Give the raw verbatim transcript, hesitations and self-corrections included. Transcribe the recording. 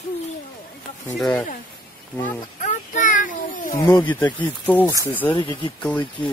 Да. Ноги такие толстые, смотри, какие клыки.